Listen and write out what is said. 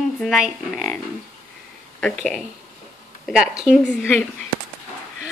Nightman. Okay. We got King's Nightman.